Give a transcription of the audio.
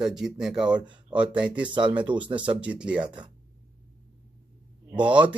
जीतने का, और 33 साल में तो उसने सब जीत लिया था। बहुत।